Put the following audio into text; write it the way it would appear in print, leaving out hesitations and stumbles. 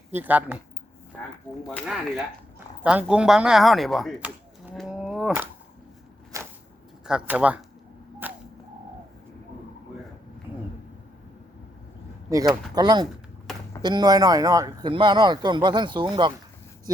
พิกัดนี่ กลางกรุงบางหน้านี่แหละ กลางกรุงบางหน้าเฮานี่บ่โอ้คักแต่ว่า นี่ก็กำลังเป็นหน่วยหน่อยเนาะขึ้นมาเนาะต้นบ่ทันสูงดอก